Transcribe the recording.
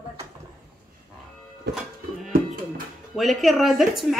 ولكن راه درت مع.